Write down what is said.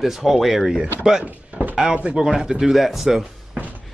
This whole area. But I don't think we're gonna have to do that, so.